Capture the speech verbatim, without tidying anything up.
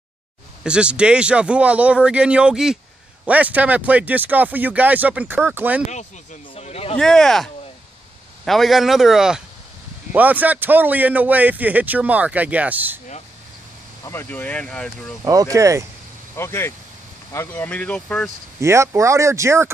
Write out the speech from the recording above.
Is this deja vu all over again, Yogi? Last time I played disc golf with you guys up in Kirkland. Else was in the way. Yeah. Now we got another, uh, well, it's not totally in the way if you hit your mark, I guess. Yeah. I'm going to do an anhyzer real quick. Okay. Okay. I'll go, want me to go first? Yep, we're out here, Jericho.